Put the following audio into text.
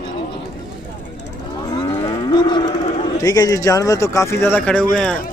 ठीक है जी, जानवर तो काफ़ी ज़्यादा खड़े हुए हैं।